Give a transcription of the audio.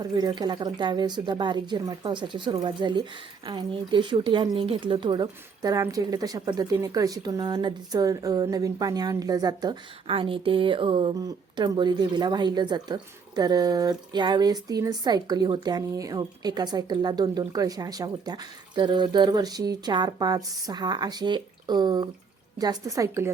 Video केला, कारण त्यावेळेसुद्धा बारीक झिरमट पावसाची सुरुवात झाली आणि ते शूट यांनी घेतलं थोडं. तर आमच्या इकडे तशा पद्धतीने कळशीतून नदीचं नवीन पाणी आणलं जातं आणि ते त्र्यंबोली देवीला वाहिलं जातं. तर यावेळेस तीनच सायकली होत्या आणि एका सायकलला दोन दोन कळशा अशा होत्या. तर दरवर्षी 4, 5, 6 असे जास्त सायकली.